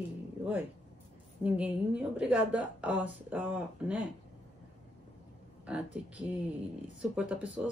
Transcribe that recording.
Ué, ninguém é obrigado né, a ter que suportar pessoas.